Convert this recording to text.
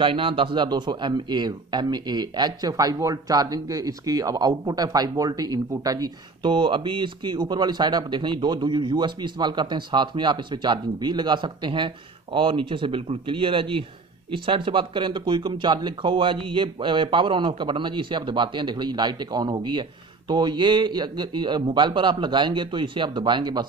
China 10,200 mAh 5 volt charging इसकी अब output है, 5 वोल्ट इनपुट है जी। तो अभी इसकी ऊपर वाली साइड आप देख रहे हैं, दो USB इस्तेमाल करते हैं, साथ में आप इस पर चार्जिंग भी लगा सकते हैं और नीचे से बिल्कुल क्लियर है जी। इस साइड से बात करें तो क्विकम चार्ज लिखा हुआ है जी। ये power on off का बटन है जी, इसे आप दबाते हैं, देख लीजिए लाइट एक ऑन हो गई है। तो ये मोबाइल पर आप लगाएंगे तो इसे आप दबाएंगे बस।